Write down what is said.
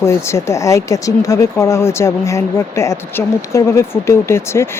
হয়েছে, এত আই ক্যাচিংভাবে করা হয়েছে এবং হ্যান্ডওয়ার্কটা এত চমৎকারভাবে ফুটে উঠেছে।